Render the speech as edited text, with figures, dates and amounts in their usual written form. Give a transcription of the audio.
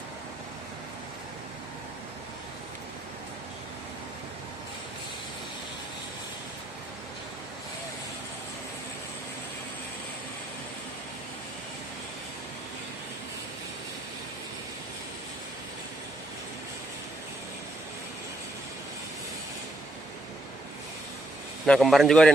Nah, kemarin juga ada.